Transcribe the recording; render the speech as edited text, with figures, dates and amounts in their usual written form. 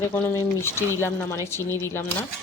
কোনো আমি মিষ্টি দিলাম না, মানে চিনি দিলাম না।